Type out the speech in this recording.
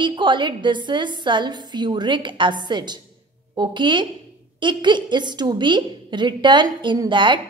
We call it, this is sulfuric acid. Okay, ic is to be written in that.